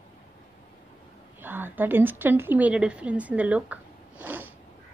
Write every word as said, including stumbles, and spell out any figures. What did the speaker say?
Yeah, that instantly made a difference in the look.